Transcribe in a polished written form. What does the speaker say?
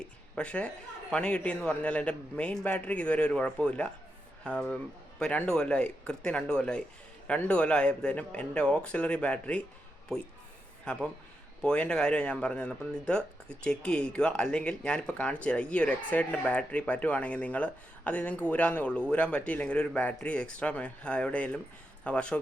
പക്ഷേ പണി കിട്ടിയെന്ന് പറഞ്ഞാൽ എന്റെ മെയിൻ ബാറ്ററിക്ക് ഇതുവരെ ഒരു കുഴപ്പമില്ല. ഇപ്പോൾ 2 കൊല്ലമായി, കൃത്യം 2 കൊല്ലമായി. 2 കൊല്ലം ആയപ്പോഴത്തേനും എന്റെ ഓക്സിലറി ബാറ്ററി പോയി. അപ്പം പോയതിന്റെ കാര്യമാണ് ഞാൻ പറഞ്ഞത്. അപ്പം ഇത് ചെക്ക് ചെയ്യിക്കുക, അല്ലെങ്കിൽ ഞാനിപ്പോൾ കാണിച്ചു തരാം. ഈ ഒരു എക്സൈഡിന്റെ ബാറ്ററി പറ്റുവാണെങ്കിൽ നിങ്ങൾ അത് നിങ്ങൾക്ക് ഊരാന്നേ ഉള്ളൂ. ഊരാൻ പറ്റിയില്ലെങ്കിൽ ഒരു ബാറ്ററി എക്സ്ട്രാ എവിടെയെങ്കിലും വർക്ക്ഷോപ്പിൽ.